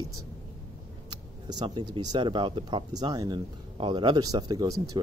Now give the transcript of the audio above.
There's something to be said about the prop design and all that other stuff that goes into